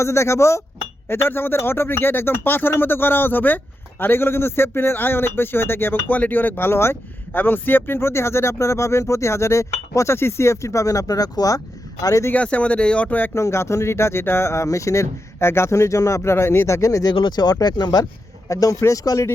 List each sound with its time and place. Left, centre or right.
0.0 s speech: left
1.0 s speech: left
7.3 s speech: left
10.2 s speech: left
12.3 s speech: left
13.3 s speech: left
17.4 s speech: left
18.4 s speech: left